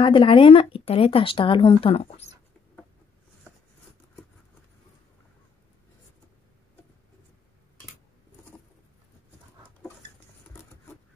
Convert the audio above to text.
بعد العلامة التلاتة هشتغلهم تناقص.